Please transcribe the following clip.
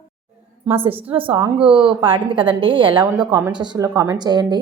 మా sister song పాడింది కదండి, ఎలా ఉందో కామెంట్ సెక్షన్లో కామెంట్ చేయండి.